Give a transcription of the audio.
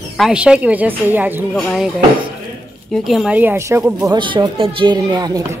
आयशा की वजह से ही आज हम लोग आए गए, क्योंकि हमारी आयशा को बहुत शौक था जेल में आने का।